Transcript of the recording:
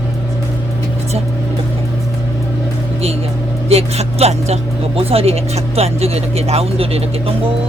그쵸? 이렇게 이게 이제 각도 안 져. 모서리에 각도 안 지고 이렇게 라운드로 이렇게 동글.